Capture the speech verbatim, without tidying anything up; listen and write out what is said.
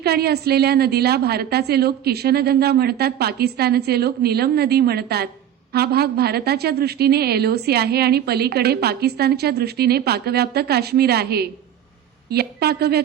ठिकाणी असलेल्या नदीला भारताचे लोक किशनगंगा म्हणतात, पाकिस्तानचे लोक नीलम नदी म्हणतात. हा भाग भारताच्या दृष्टीने एलओसी आहे आणि पलीकडे पाकिस्तानच्या दृष्टीने पाकव्याप्त काश्मीर आहे. या पाकव्याप्त.